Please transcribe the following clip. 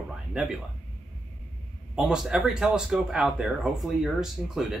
Orion Nebula. Almost every telescope out there, hopefully yours included,